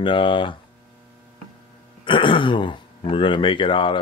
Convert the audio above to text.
We're going to make it out